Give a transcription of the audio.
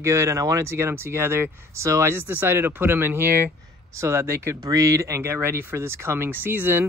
Good, and I wanted to get them together, so I just decided to put them in here so that they could breed and get ready for this coming season.